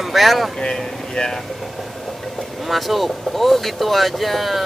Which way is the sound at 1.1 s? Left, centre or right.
Left.